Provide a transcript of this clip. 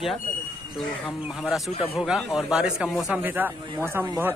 गया, तो हमारा शूट अब होगा। और बारिश का मौसम भी था, मौसम बहुत।